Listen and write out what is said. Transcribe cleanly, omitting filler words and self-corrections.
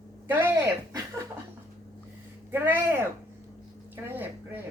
Grape, grape, grape, grape.